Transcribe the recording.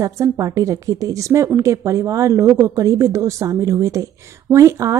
Reception party रखी थी, जिसमें उनके परिवार, लोग और करीबी दोस्त शामिल हुए थे। वहीं आज।